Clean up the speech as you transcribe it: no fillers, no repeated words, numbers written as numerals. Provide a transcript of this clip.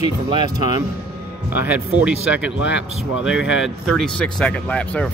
Sheet from last time. I had 40-second laps while they had 36-second laps. They were